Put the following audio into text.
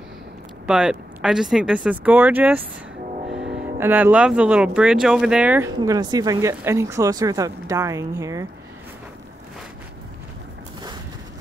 But I just think this is gorgeous. And I love the little bridge over there. I'm gonna see if I can get any closer without dying here.